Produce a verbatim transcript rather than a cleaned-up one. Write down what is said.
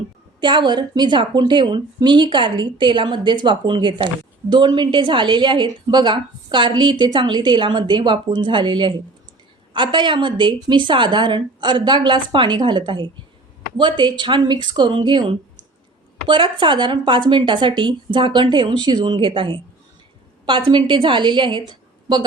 त्यावर मी झाकून ठेवून मी ही कारली तेलामध्येच वाफवून घेत आहे. दोन मिनिटे झालेली आहेत. बघा, कारली इथे चांगली तेलामध्ये वाफवून झालेली आहे. आता यामध्ये मी साधारण अर्धा ग्लास पाणी घालत आहे व ते छान मिक्स करून घेऊन परत साधारण पाच मिनिटासाठी झाकण ठेवून शिजवून घेत आहे. पाच मिनिटे झालेली आहेत. बघा.